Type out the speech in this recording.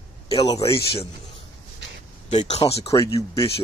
Elevation. They consecrate you bishop.